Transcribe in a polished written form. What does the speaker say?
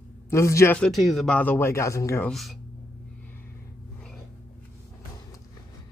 This is just a teaser, by the way, guys and girls.